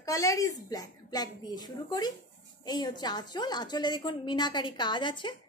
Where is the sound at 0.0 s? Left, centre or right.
Centre.